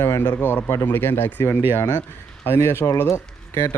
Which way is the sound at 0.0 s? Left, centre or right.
Left.